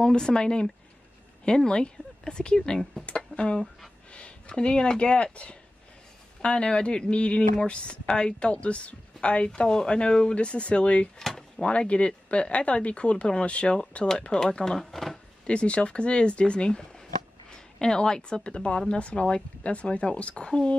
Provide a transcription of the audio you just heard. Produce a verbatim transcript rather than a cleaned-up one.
To somebody named Henley. That's a cute name. Oh, and then I get, I know I don't need any more. I thought this, I thought, I know this is silly. Why'd I get it? But I thought it'd be cool to put on a shelf, to like put like on a Disney shelf, because it is Disney. And it lights up at the bottom. That's what I like. That's what I thought was cool.